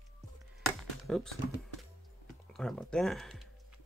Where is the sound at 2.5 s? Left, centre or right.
Centre.